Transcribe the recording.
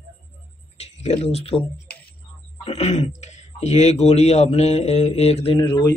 ठीक है दोस्तों, ये गोली आपने एक दिन रोज़।